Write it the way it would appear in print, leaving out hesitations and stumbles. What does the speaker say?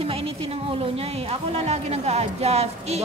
Mainitin ang ulo niya eh. Ako lalagi nag-a-adjust.